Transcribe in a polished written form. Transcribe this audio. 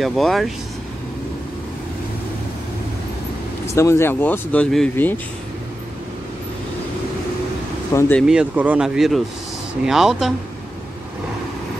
Borges. Estamos em agosto de 2020. Pandemia do coronavírus em alta.